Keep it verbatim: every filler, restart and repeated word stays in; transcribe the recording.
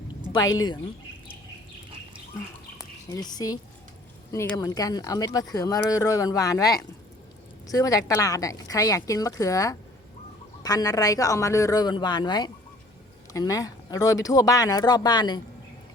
ใบเหลือง ดูสิ นี่ก็เหมือนกันเอาเม็ดมะเขือมาโรยๆหวานๆไว้ ซื้อมาจากตลาดอ่ะใครอยากกินมะเขือ พันธุ์อะไรก็เอามาโรยๆหวานๆไว้ เห็นไหมโรยไปทั่วบ้านนะรอบบ้านเลย